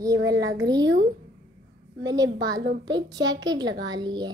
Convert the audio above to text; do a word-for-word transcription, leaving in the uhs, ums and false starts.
ये मैं लग रही हूँ, मैंने बालों पे जैकेट लगा ली है।